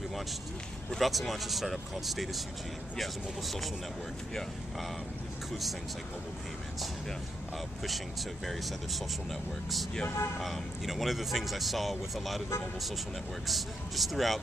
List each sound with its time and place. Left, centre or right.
0.8 s speech: centre
8.5 s speech: centre
10.0 s speech: left
10.4 s speech: centre
13.5 s speech: centre